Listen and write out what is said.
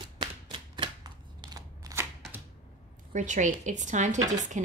Retreat. It's time to disconnect.